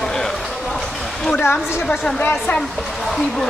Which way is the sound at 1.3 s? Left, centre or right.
Left.